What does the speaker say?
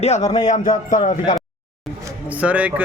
हजार नाही आमच्या अधिकार. सर, एक.